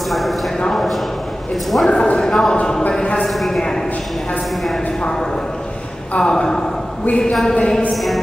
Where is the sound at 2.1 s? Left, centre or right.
Centre.